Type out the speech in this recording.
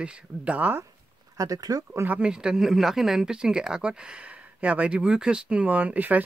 Da, hatte Glück und habe mich dann im Nachhinein ein bisschen geärgert. Ja, weil die Wühlkisten waren, ich weiß